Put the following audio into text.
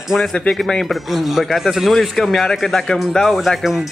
Pune să fie cât mai îmbrăcată, să nu riscăm iară că dacă îmi